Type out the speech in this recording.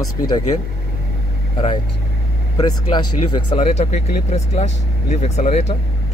Speed again. Right. Press clutch, leave accelerator quickly. Press clutch, leave accelerator.